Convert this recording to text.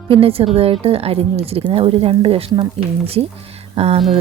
പിന്നെ ചെറുതായിട്ട് അരിഞ്ഞു വെച്ചിരിക്കുന്ന ഒരു 2 കഷ്ണം ഇഞ്ചി.